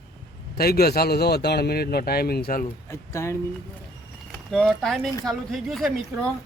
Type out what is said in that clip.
થઈ ગયો ચાલુ, જો 3 મિનિટનો ટાઈમિંગ ચાલુ. 3 મિનિટ. તો ટાઈમિંગ ચાલુ થઈ ગયું છે મિત્રો.